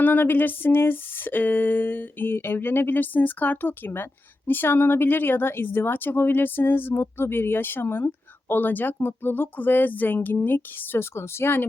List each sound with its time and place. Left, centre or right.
0.0 s speech: left
11.1 s speech: left